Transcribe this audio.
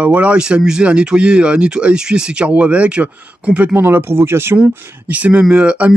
Voilà, il s'est amusé à nettoyer, à essuyer ses carreaux avec, complètement dans la provocation. Il s'est même amusé.